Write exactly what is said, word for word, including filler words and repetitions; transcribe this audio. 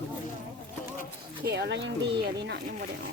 เขียวแล้วยังดีอ่ะดิเนาะยังบ่ได้ออก